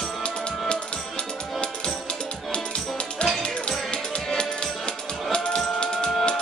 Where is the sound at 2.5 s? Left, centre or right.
Left.